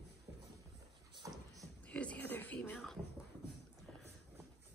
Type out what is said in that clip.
Here's the other female.